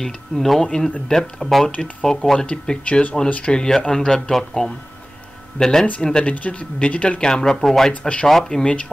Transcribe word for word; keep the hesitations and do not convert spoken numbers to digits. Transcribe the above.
Know in depth about it for quality pictures on Australia Unwrapped dot com. The lens in the digital, digital camera provides a sharp image.